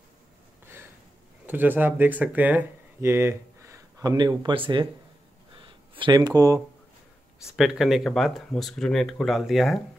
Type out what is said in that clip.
तो जैसा आप देख सकते हैं, ये हमने ऊपर से फ्रेम को स्प्रेड करने के बाद मॉस्किटो नेट को डाल दिया है।